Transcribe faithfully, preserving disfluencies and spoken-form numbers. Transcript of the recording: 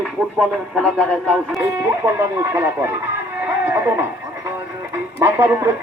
ফুটবলের খেলা দেখায়, তাও এই ফুটবলটা নিয়ে খেলা করে সাধনা মাথার উপরে।